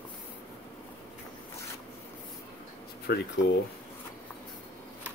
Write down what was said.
It's pretty cool.